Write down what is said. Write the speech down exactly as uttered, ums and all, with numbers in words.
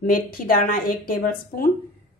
मेथी दाना एक टेबलस्पून।